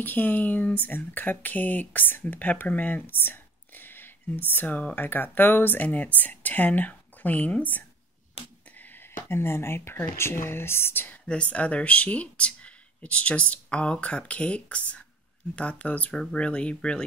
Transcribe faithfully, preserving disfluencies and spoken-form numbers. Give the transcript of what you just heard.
Canes and the cupcakes and the peppermints. And so I got those, and it's ten clings. And then I purchased this other sheet. It's just all cupcakes. I thought those were really, really